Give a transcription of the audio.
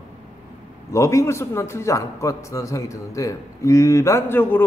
Loving을 써도 난 틀리지 않을 것 같다는 생각이 드는데 일반적으로.